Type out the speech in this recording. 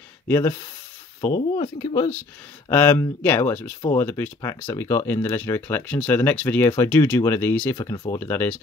The other four, I think it was. Yeah, it was. It was four other booster packs that we got in the Legendary Collection. So the next video, if I do do one of these, if I can afford it, that is,